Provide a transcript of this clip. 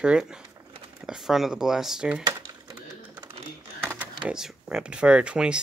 Turret, the front of the blaster. It's rapid fire 20.